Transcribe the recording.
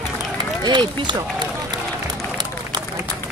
Еј, Пишо.